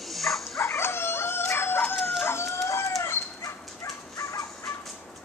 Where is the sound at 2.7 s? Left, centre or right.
Left.